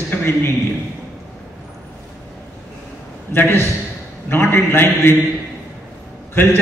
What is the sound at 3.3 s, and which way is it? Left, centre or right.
A man's voice, left.